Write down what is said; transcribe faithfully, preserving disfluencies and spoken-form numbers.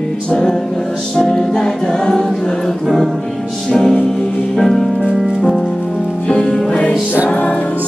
这个时代的刻骨铭心，因为相。